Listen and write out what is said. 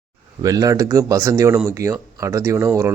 வெள்ளாட்டுக்கு பசுந்தீவனம் முக்கியம். அடர் தீவனம் ஓரளவு.